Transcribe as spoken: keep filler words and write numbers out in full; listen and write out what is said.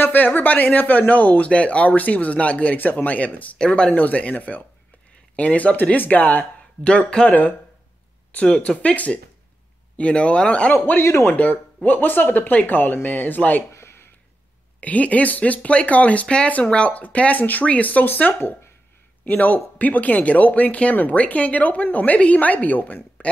F L, everybody in the N F L knows that our receivers is not good except for Mike Evans. Everybody knows that N F L. And it's up to this guy, Dirk Koetter, to, to fix it. You know, I don't, I don't, what are you doing, Dirk? What, what's up with the play calling, man? It's like he, his, his play calling, his passing route, passing tree is so simple. You know, people can't get open. Cameron Brate can't get open. Or maybe he might be open.